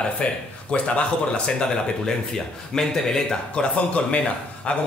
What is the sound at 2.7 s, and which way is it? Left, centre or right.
Speech, centre.